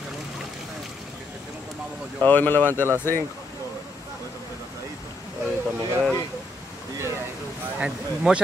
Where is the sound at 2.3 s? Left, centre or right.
Left.